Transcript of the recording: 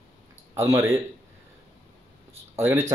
அது மாதிரி அதுக்காண்டி.